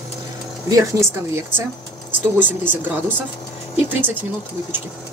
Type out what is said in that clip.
Верх-низ конвекция, 180 градусов и 30 минут выпечки.